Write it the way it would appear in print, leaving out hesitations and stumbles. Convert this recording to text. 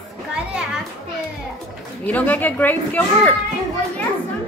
Got it after. You don't get good grades, Gilbert? Well, yes.